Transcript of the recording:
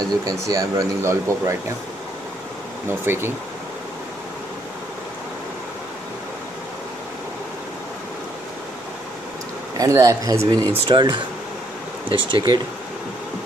As you can see, I'm running Lollipop right now, no faking. And the app has been installed. Let's check it.